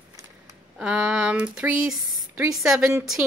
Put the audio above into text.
317.